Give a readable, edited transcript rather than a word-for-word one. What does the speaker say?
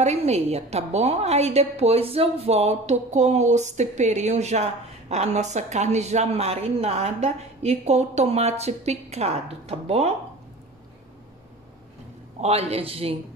Hora e meia, tá bom? Aí depois eu volto com os temperinhos já, a nossa carne já marinada e com o tomate picado, tá bom? Olha, gente.